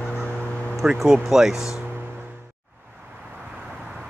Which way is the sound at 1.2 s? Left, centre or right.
Centre.